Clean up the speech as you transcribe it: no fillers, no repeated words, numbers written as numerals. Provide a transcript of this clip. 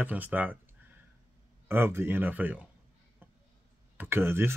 Stock of the NFL, because this